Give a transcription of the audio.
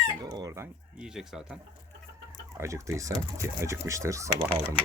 Şimdi o oradan yiyecek zaten. Acıktıysa ki acıkmıştır. Sabah aldım.